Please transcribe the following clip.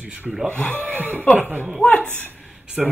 You screwed up. What?